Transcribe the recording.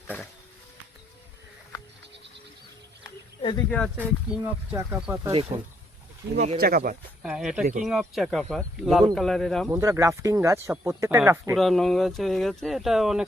টাকা। এদিকে আছে কিং অফ চাকাপাত আছে। দেখুন, কিং অফ চাকাপাত। হ্যাঁ, এটা দেখুন। কিং অফ চাকাপাত, লাল কালারের আম। বন্ধুরা, গ্রাফটিং গাছ সব, প্রত্যেকটা গ্রাফটিং। পুরানো গাছ হয়ে গেছে, এটা অনেক।